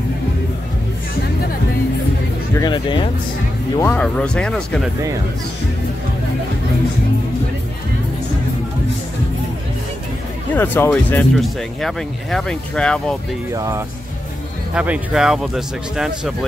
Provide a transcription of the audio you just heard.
I'm gonna dance. You're gonna dance? You are. Rosanna's gonna dance. You know, it's always interesting having traveled this extensively.